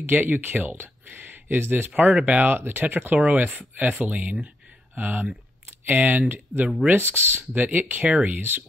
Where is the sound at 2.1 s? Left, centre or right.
Right.